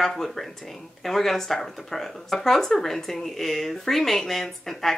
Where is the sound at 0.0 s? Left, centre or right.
Centre.